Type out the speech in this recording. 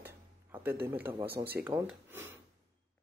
حطيت 2350.